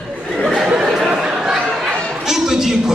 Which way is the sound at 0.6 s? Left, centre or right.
Centre.